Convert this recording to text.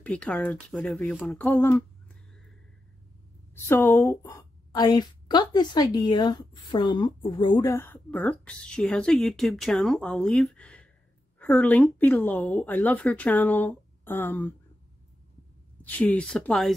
Cards, whatever you want to call them. So I've got this idea from Rhoda Burks. She has a YouTube channel. I'll leave her link below. I love her channel. She supplies